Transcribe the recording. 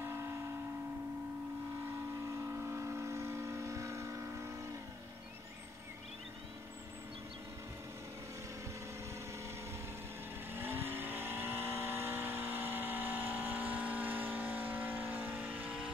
(no speech)